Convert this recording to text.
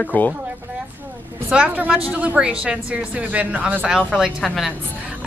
Cool. So after much deliberation, seriously, we've been on this aisle for like 10 minutes.